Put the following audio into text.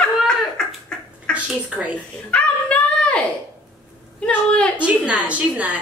What? She's crazy. I'm not. You know what? She's not. She's not.